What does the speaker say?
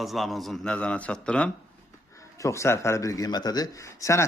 Alıcılarımızın nəzərinə çatdırım. Çox sərfəli bir qiymətədir. Sənəd.